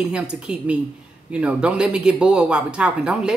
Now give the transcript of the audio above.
Him to keep me, you know, don't let me get bored while we're talking. Don't let